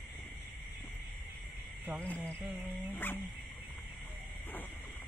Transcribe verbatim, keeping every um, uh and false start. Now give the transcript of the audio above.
Cho cái cái, cái, cái.